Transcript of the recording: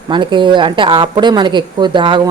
మనకి అంటే అప్పుడే మనకి ఎక్కువ దాహం.